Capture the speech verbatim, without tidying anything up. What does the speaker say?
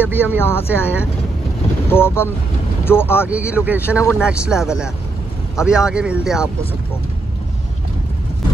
अभी हम यहाँ से आए हैं, तो अब हम जो आगे की लोकेशन है वो नेक्स्ट लेवल है। अभी आगे मिलते हैं आपको सबको।